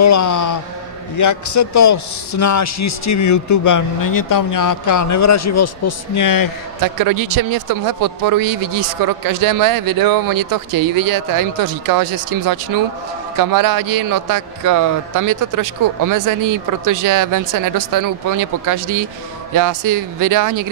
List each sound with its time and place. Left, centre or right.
0.0 s a man's voice: left
7.0 s a man's voice: right